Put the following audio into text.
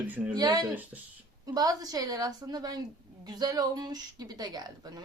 Düşünüyoruz Yani arkadaşlar. Bazı şeyler aslında ben güzel olmuş gibi de geldi bana.